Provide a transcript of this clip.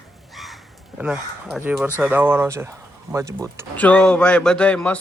અને આજે વરસાદ આવવાનો છે મજબૂત. જો ભાઈ, બધાય મસ્ત.